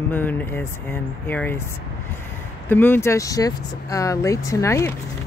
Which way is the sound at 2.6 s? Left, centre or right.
Centre.